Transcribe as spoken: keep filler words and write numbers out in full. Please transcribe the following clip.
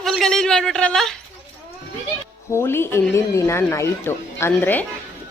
Full ಗಲೀಜ್ ಮಾಡ್ಬಿಟ್ರಲ್ಲ. ಹೋಲಿ ಹಿಂದಿನ ದಿನ ನೈಟು, ಅಂದರೆ.